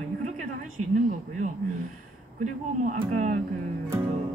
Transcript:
그렇게도 할 수 있는 거고요. 예. 그리고 뭐 아까 그